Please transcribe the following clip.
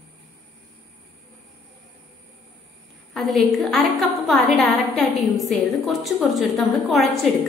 അതിലേക്ക് അര കപ്പ് പാല് ഡയറക്റ്റ് ആയിട്ട് യൂസ് ചെയ്യരുത്, കുറച്ച് കുറച്ചെടുത്ത് നമ്മൾ കുഴച്ചെടുക്കുക.